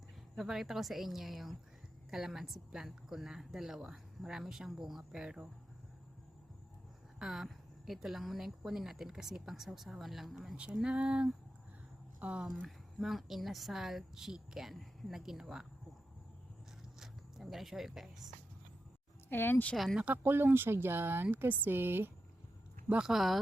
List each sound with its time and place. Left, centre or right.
0.3 s a woman's voice: centre
7.2 s a woman's voice: centre
12.6 s speech: centre
17.0 s speech: centre
19.3 s speech: left
19.7 s speech: centre
20.2 s speech: right
22.9 s a woman's voice: centre
23.1 s speech: centre